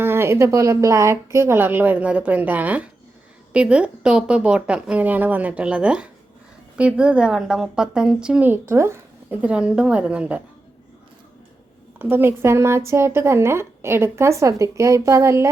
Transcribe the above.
ഇതുപോലെ ബ്ലാക്ക് കളറിൽ വരുന്ന ഒരു പ്രിന്റാണ്. അപ്പം ഇത് ടോപ്പ് ബോട്ടം അങ്ങനെയാണ് വന്നിട്ടുള്ളത്. അപ്പം ഇത് വേണ്ട 35 മീറ്റർ ഇത് രണ്ടും വരുന്നുണ്ട്. അപ്പോൾ മിക്സ് ആൻഡ് മാച്ചായിട്ട് തന്നെ എടുക്കാൻ ശ്രദ്ധിക്കുക. ഇപ്പോൾ അതല്ല.